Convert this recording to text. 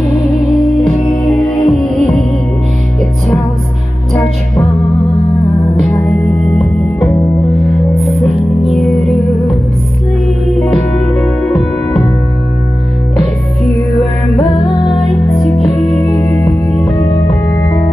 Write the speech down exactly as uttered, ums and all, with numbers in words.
Your toes touch mine. Sing you to sleep. If you were mine to keep.